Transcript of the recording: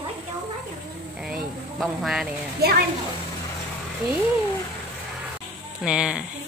Đây, bông hoa nè. Ý. Nè.